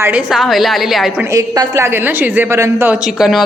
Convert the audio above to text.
6:30 व्हायला आलेले आहे, पण एक तास लागेल ना शिजेपर्यंत चिकन.